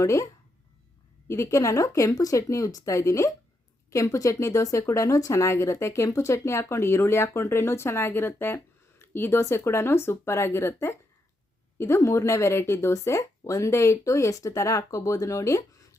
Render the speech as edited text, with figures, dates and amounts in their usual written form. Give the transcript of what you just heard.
ನೋಡಿ, ಇದಕ್ಕೆ ನಾನು ಕೆಂಪು ಚಟ್ನಿ ಉಜ್ತಾ ಇದ್ದೀನಿ. ಕೆಂಪು ಚಟ್ನಿ ದೋಸೆ ಕೂಡ ಚೆನ್ನಾಗಿರುತ್ತೆ. ಕೆಂಪು ಚಟ್ನಿ ಹಾಕ್ಕೊಂಡು ಈರುಳ್ಳಿ ಹಾಕ್ಕೊಂಡ್ರೇನು ಚೆನ್ನಾಗಿರುತ್ತೆ. ಈ ದೋಸೆ ಕೂಡ ಸೂಪರಾಗಿರುತ್ತೆ. ಇದು ಮೂರನೇ ವೆರೈಟಿ ದೋಸೆ. ಒಂದೇ ಹಿಟ್ಟು ಎಷ್ಟು ಥರ ಹಾಕ್ಕೋಬೋದು ನೋಡಿ.